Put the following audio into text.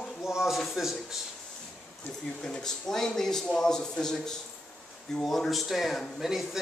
Laws of physics. If you can explain these laws of physics, you will understand many things.